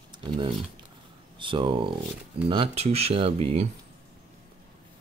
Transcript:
And then, so not too shabby.